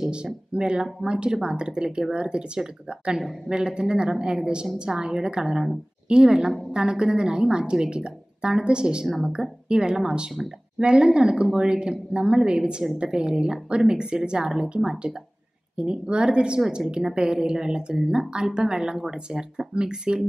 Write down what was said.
ശേഷം വെള്ളം മറ്റൊരു പാത്രത്തിലേക്ക് വേർതിരിച്ചെടുക്കുക. കണ്ടോ, വെള്ളത്തിന്റെ നിറം ഏകദേശം ചായയുടെ കളറാണ്. ഈ വെള്ളം തണുക്കുന്നതിനായി മാറ്റിവെക്കുക. തണുത്ത ശേഷം നമുക്ക് ഈ വെള്ളം ആവശ്യമുണ്ട്. വെള്ളം തണുക്കുമ്പോഴേക്കും നമ്മൾ വേവിച്ചെടുത്ത പേരയില ഒരു മിക്സിയുടെ ജാറിലേക്ക് മാറ്റുക. ഇനി വേർതിരിച്ചു വച്ചിരിക്കുന്ന പേരയില വെള്ളത്തിൽ നിന്ന് അല്പം വെള്ളം കൂടെ ചേർത്ത് മിക്സിയിൽ